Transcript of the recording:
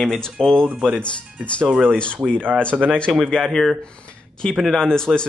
It's old, but it's still really sweet. All right, so the next game we've got here, keeping it on this list,